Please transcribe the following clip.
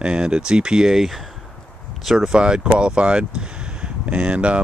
And it's EPA certified, qualified, and